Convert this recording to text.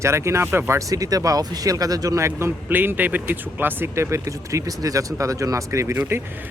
যারা কিনা আপনার ভার্সিটিতে বা অফিসিয়াল কাজের জন্য একদম প্লেন টাইপের কিছু, ক্লাসিক টাইপের কিছু থ্রি পিস নিতে যাচ্ছেন, তাদের জন্য আজকের এই ভিডিওটি।